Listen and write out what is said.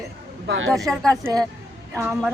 দশের কাছে আমার।